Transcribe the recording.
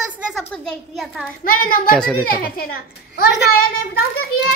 उसने सब कुछ देख लिया था। मैंने नंबर तो नहीं रखे थे ना। और नाया ने बताऊं क्या किया?